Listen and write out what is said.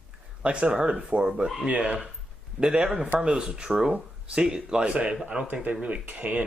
Like I said, I've heard it before, but Yeah. did they ever confirm it was true? See, like, I don't think they really can.